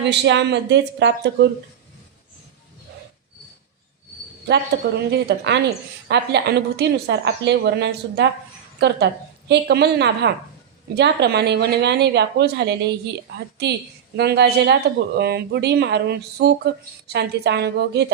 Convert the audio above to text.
विषयामध्येच प्राप्त करून घेतात आणि आपल्या अनुभूतीनुसार आपले वर्णनसुद्धा करतात. हे कमलनाभा, ज्याप्रमाणे वणव्याने व्याकुळ झालेले ही हत्ती गंगाजलात बुडी मारून सुख शांतीचा अनुभव घेतात.